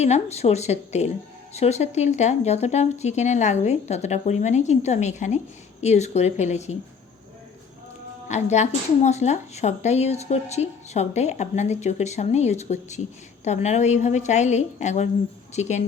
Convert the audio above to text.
দিলাম সর্ষের তেল। সর্ষের তেলটা যতটা চিকেনে লাগবে ততটা পরিমাণেই কিন্তু আমি এখানে ইউজ করে ফেলেছি। আর যা কিছু মশলা সবটাই ইউজ করছি, সবটাই আপনাদের চোখের সামনে ইউজ করছি। তো আপনারাও এইভাবে চাইলেই একবার চিকেন।